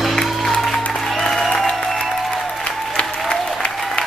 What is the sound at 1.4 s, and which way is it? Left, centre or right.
Applause, centre.